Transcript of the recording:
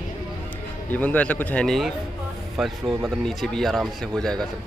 Even तो ऐसा कुछ है नहीं, फर्स्ट फ्लोर मतलब नीचे भी आराम से हो जाएगा सब।